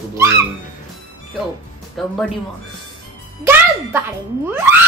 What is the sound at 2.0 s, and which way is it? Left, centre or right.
Speech, centre.